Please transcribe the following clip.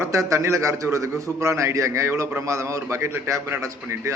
உரத்தை தண்ணியில் கரைச்சி விடுறதுக்கு சூப்பரான ஐடியாங்க. எவ்வளோ பிரமாதமாக ஒரு பக்கெட்டில் டேப் அட்டாச் பண்ணிட்டு.